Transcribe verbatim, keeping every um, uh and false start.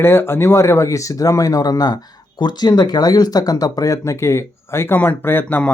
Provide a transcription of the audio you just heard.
ಅನಿವಾರ್ಯವಾಗಿ ಸಿದ್ದರಾಮಯ್ಯನವರನ್ನು ಕುರ್ಚಿಯಿಂದ ಕೆಳಗಿಳಿಸ್ತಕ್ಕಂಥ ಪ್ರಯತ್ನಕ್ಕೆ ಹೈಕಮಾಂಡ್ ಪ್ರಯತ್ನ.